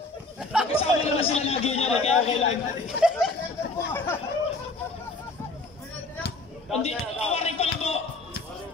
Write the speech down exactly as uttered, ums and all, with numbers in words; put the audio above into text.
Magkasama naman sila lagi niyan eh, kaya okay lang. Hindi, awarin pala po.